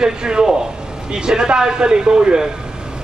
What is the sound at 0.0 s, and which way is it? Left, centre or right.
Speech, centre.